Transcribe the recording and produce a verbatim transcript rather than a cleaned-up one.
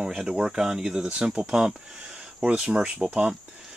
We had to work on either the simple pump or the submersible pump.